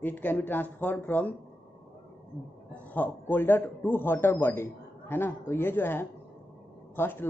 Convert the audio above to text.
It can be transform from colder to hotter body, है ना। तो ये जो है फर्स्ट।